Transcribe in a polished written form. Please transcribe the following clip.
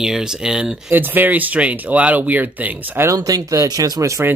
Years, and it's very strange. A lot of weird things. I don't think the Transformers franchise